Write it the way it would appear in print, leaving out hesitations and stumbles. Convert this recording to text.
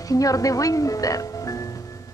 Signor De Winter.